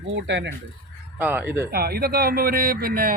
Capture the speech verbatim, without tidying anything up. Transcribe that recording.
പൂട്ടേനുണ്ട്. ആ, ഇത്. ആ, ഇതൊക്കെ ആകുമ്പോൾ ഒരു പിന്നെ.